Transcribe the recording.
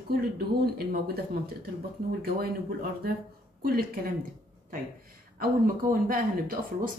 كل الدهون الموجودة في منطقة البطن والجوانب والارداف، كل الكلام ده. طيب أول مكون بقى هنبداه في الوصفة.